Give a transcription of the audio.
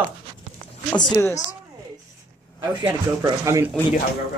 Let's do this. I wish we had a GoPro. I mean, we do have a GoPro.